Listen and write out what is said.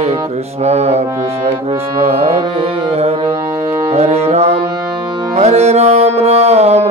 Krishna Krishna Krishna Hare Hare, Hare Ram Hare Ram Ram.